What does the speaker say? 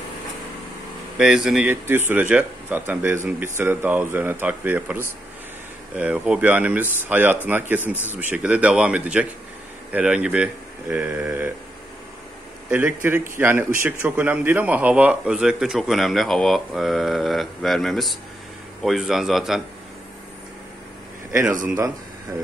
Benzini yettiği sürece, zaten benzin bitse de daha üzerine takviye yaparız. Hobihanemiz hayatına kesintisiz bir şekilde devam edecek. Herhangi bir elektrik, yani ışık çok önemli değil ama hava özellikle çok önemli, hava vermemiz. O yüzden zaten en azından.